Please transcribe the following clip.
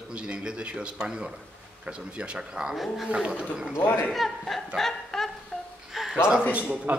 Răspunzi în engleză și eu în spaniolă, ca să nu fie așa ca toată lumea. Culoare! Da. Asta a fost scopul.